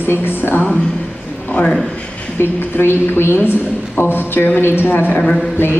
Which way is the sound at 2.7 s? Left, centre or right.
Left.